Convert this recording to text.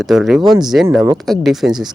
তো রেভন জেন নামক এক ডিফেন্স।